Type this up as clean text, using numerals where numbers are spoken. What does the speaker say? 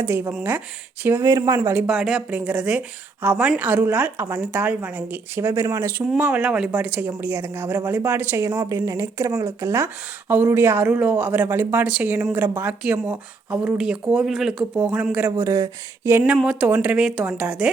தெய்வம்ங்க. சிவபெருமான் வழிபாடு அப்படிங்கிறது அவன் அருளால் அவன் தாழ் வணங்கி. சிவபெருமானை சும்மாவெல்லாம் வழிபாடு செய்ய முடியாதுங்க. அவரை வழிபாடு செய்யணும் அப்படின்னு நினைக்கிறவங்களுக்கெல்லாம் அவருடைய அருளோ, அவரை வழிபாடு செய்யணுங்கிற பாக்கியமோ, அவருடைய கோவில்களுக்கு போகணுங்கிற ஒரு எண்ணமோ தோன்றவே தோன்றாது.